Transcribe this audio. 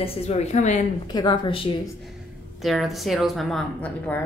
This is where we come in, kick off our shoes. There are the sandals my mom let me borrow.